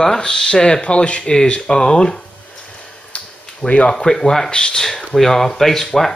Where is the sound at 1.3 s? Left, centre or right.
Left.